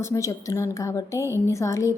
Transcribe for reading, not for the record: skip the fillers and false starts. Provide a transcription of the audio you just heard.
కోసమే చెప్తున్నాను కాబట్టి ఇన్నిసార్లు.